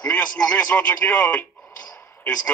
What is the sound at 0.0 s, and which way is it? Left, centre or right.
A man's voice, centre.